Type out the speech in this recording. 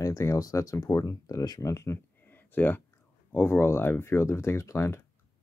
Anything else that's important that I should mention? So yeah, overall, I have a few other things planned.